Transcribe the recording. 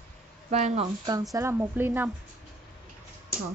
Và ngọn cần sẽ là 1 ly 5. Ngọn.